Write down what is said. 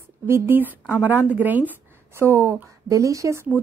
With these amaranth grains. So delicious.